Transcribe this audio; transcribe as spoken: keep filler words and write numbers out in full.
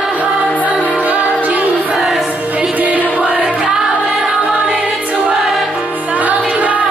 Heart, I loved you first. It didn't work out and I wanted it to work. Love me.